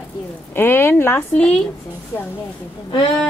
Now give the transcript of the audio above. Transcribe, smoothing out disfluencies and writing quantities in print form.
And lastly,